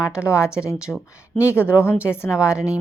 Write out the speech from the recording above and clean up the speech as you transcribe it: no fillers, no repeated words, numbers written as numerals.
మాటలు ఆచరించు. నీకు ద్రోహం చేసిన వారిని.